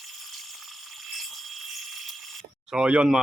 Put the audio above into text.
So yun mga